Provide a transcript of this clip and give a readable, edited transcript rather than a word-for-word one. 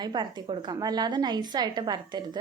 പരത്തി കൊടുക്കാം. വല്ലാതെ നൈസായിട്ട് പരത്തരുത്.